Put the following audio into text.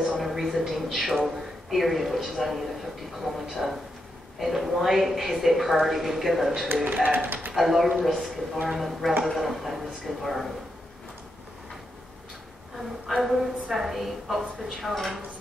On a residential area which is only at a 50 kilometre, and why has that priority been given to a low risk environment rather than a high risk environment? I wouldn't say Oxford Charles.